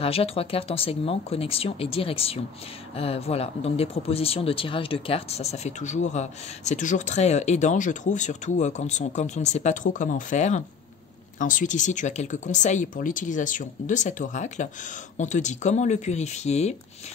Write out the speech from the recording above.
À trois cartes, enseignement, connexion et direction. Voilà, donc des propositions de tirage de cartes, ça fait toujours, c'est toujours très aidant, je trouve, surtout quand on ne sait pas trop comment faire. Ensuite, ici, tu as quelques conseils pour l'utilisation de cet oracle. On te dit comment le purifier.